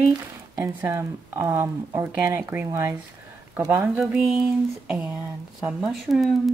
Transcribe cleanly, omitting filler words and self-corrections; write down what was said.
And some organic Greenwise garbanzo beans and some mushrooms.